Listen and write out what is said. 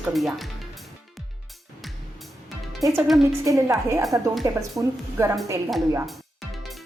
करूया. हे सगळं मिक्स केलेलं आहे. आता 2 टेबलस्पून गरम तेल घालूया.